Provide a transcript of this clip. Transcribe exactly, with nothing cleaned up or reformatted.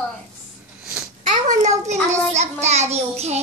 I want to open this I like up, Daddy, okay?